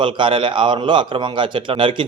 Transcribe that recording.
కార్యాలయ ఆవరణలో అక్రమంగా చెట్లను నరికి.